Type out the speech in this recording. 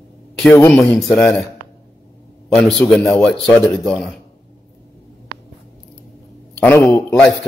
Kii ugu muhiimsanaana waanu suganaa, waa soo dhici doonaa. Anigu lifeka.